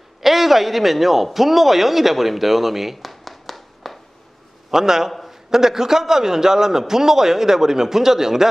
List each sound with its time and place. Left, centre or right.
0.2 s a man's voice: centre
4.6 s a man's voice: centre